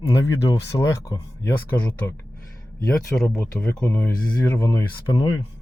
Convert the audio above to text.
На відео все легко, я скажу так. Я цю роботу виконую зі зірваною спиною.